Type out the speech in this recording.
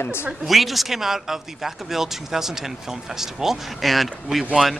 We just came out of the Vacaville 2010 Film Festival, and we won.